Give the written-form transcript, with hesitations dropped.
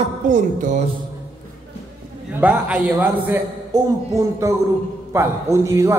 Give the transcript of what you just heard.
Puntos va a llevarse un punto grupal, o individual.